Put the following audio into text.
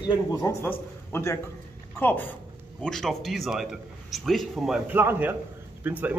Irgendwo sonst was und der Kopf rutscht auf die Seite. Sprich, von meinem Plan her, ich bin zwar immer